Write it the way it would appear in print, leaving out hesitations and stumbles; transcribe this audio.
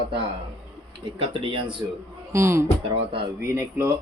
తర్వాత ఇక్కత్ డిజైన్స్, తర్వాత V neck లో.